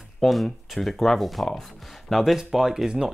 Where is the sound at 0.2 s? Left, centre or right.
Centre.